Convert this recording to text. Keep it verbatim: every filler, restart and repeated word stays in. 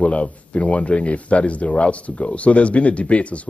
Have been wondering if that is the route to go. So there's been a debate as well.